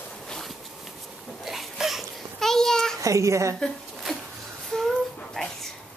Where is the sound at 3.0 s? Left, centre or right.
Right.